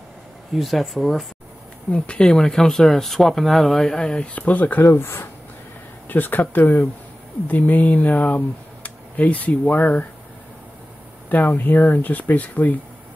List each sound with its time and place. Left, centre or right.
0.6 s speech: centre
1.9 s speech: centre
4.9 s speech: left
11.2 s speech: left